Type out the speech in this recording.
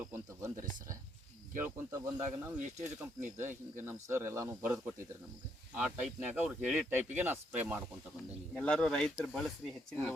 ಕೇಳ್ಕೊಂತ ಬಂದ್ರಿ ಸರ. ಕೇಳ್ಕೊಂತ ಬಂದಾಗ ನಾವು ವೇಸ್ಟೇಜ್ ಕಂಪ್ನಿದು ಹಿಂಗೆ ನಮ್ಮ ಸರ್ ಎಲ್ಲಾನು ಬರೆದು ಕೊಟ್ಟಿದ್ರು ನಮ್ಗೆ. ಆ ಟೈಪ್ನ್ಯಾಗ ಅವ್ರು ಹೇಳಿದ ಟೈಪಿಗೆ ನಾ ಸ್ಪ್ರೇ ಮಾಡ್ಕೊಂತ ಬಂದೆ. ಎಲ್ಲರೂ ರೈತರು ಬಳಸ್ರಿ, ಹೆಚ್ಚಿನ.